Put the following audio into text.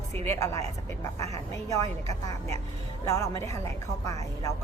ซีเรียสอะไรอาจจะเป็นแบบอาหารไม่ย่อยอะไรก็ตามเนี่ยแล้วเราไม่ได้แถลงเข้าไปแล้ว